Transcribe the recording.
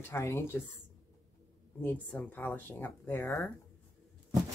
Tiny, just needs some polishing up there.